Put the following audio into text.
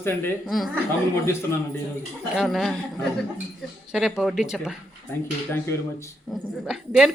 నమస్తే అండి, రాములు వడ్డిస్తున్నానండి ఈరోజు. అవునా, సరే అప్ప, వడ్డించప్ప. Thank you, thank you very much. దేనికి?